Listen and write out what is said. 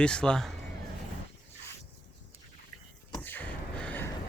Крісла.